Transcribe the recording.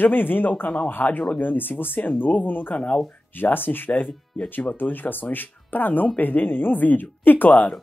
Seja bem-vindo ao canal Radiologando e se você é novo no canal, já se inscreve e ativa todas as notificações para não perder nenhum vídeo. E claro,